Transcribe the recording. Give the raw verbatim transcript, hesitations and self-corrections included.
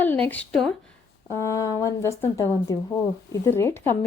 Next ಒಂದು ವಸ್ತುನ ತಗೊತೀವಿ, ಓ ಇದು ರೇಟ್ ಕಮ್ಮಿ.